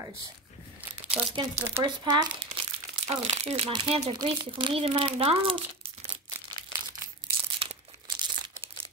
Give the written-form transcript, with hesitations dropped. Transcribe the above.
So let's get into the first pack. Oh shoot, my hands are greasy from eating McDonald's.